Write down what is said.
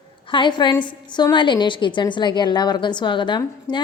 Hi friends, Suma Lineesh കിച്ചൺസിലേക്ക് എല്ലാവർക്കും സ്വാഗതം. ഞാൻ